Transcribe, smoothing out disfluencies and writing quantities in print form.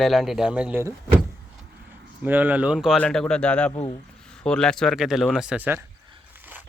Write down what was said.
ఎలాంటి డ్యామేజ్ లేదు. మీరు ఏమైనా లోన్ కావాలంటే కూడా దాదాపు 4 ల్యాక్స్ వరకు అయితే లోన్ వస్తుంది సార్.